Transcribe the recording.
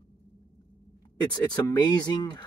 It's amazing.